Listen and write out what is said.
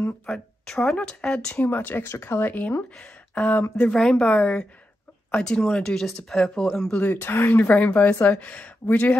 I tried not to add too much extra colour in. The rainbow, I didn't want to do just a purple and blue toned rainbow, so we do